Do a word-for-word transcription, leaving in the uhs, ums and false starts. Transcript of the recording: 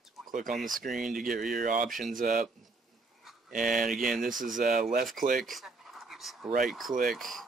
Click on the screen to get your options up. And again, this is a left click, right click.